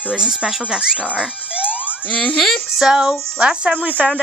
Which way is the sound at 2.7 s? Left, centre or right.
Centre.